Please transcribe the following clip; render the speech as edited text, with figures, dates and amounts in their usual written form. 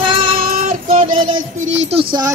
Con el Espíritu Santo.